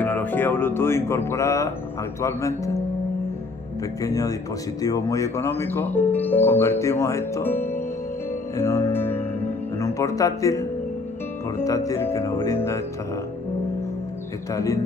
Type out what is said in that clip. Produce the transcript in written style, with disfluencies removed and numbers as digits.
Tecnología Bluetooth incorporada actualmente, pequeño dispositivo muy económico. Convertimos esto en un portátil que nos brinda esta linda.